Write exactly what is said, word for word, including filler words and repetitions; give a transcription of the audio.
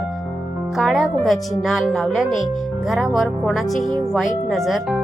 काळ्या घोड्याची नाल लावल्याने घरावर कोणाचीही वाईट नजर.